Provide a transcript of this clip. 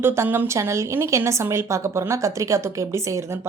To Thangam channel. இன்றைக்கி என்ன சமையல் பார்க்க போகிறோன்னா, கத்திரிக்காய் தொக்கு எப்படி செய்கிறதுன்னு.